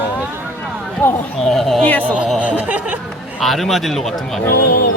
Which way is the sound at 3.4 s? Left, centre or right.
Centre.